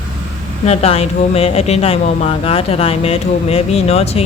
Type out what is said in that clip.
နှစ်တိုင်ထိုးမယ်။အတွင်းတိုင်ပေါ်မှာကတတိုင်ပဲထိုးမယ်။ပြီးရင်တော့ချိ